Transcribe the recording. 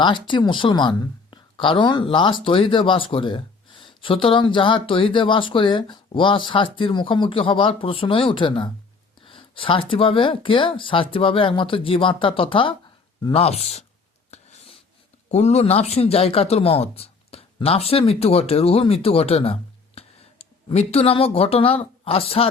লাশটি মুসলমান, কারণ লাশ তৌহিদে বাস করে। সুতরাং যাহা তৌহিদে বাস করে উহা শাস্তির মুখোমুখি হবার প্রশ্নই ওঠে না। শাস্তি পাবে কে? শাস্তি পাবে একমাত্র জীবাত্মা তথা নফস। কুল্লু নাফসিন জায়কাতুল মত, নাফসের মৃত্যু ঘটে, রুহুর মৃত্যু ঘটে না। মৃত্যু নামক ঘটনার আস্বাদ।